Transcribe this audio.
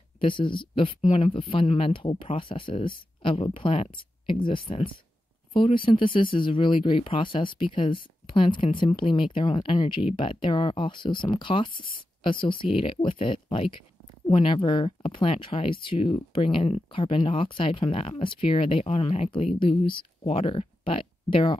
This is one of the fundamental processes of a plant's existence. Photosynthesis is a really great process because plants can simply make their own energy, but there are also some costs associated with it, like whenever a plant tries to bring in carbon dioxide from the atmosphere, they automatically lose water. But there are